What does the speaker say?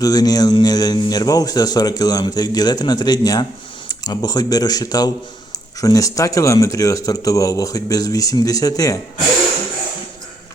Туди не рвався 40 кілометрів, як ділити на 3 дня, або хоч би розчитав, що не 100 кілометрів я стартував, а хоч би з 80.